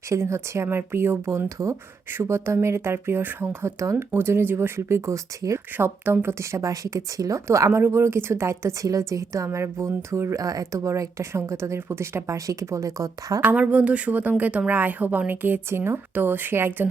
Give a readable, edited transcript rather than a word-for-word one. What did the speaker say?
সেদিন হচ্ছে আমার প্রিয় বন্ধু সুবতমের তার প্রিয় সংগঠন উজনি যুবশিল্পী গোষ্ঠীর সপ্তম প্রতিষ্ঠা বার্ষিকী ছিল। তো আমার উপরও কিছু দায়িত্ব ছিল, যেহেতু আমার বন্ধুর এত বড় একটা সংগঠনের প্রতিষ্ঠা বার্ষিকী বলে কথা। আমার বন্ধু সুবতমকে তোমরা I hope অনেকেই চিনো। তো সে একজন